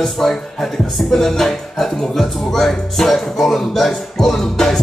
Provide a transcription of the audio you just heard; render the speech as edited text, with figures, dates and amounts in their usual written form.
That's right. Had to sleep in the night. Had to move left to move right. Swear I kept rolling them dice, rolling them dice.